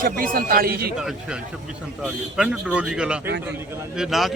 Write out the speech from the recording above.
2647 جی۔ اچھا، 2647، پنڈ ڈرولی کلاں۔ تے ناں؟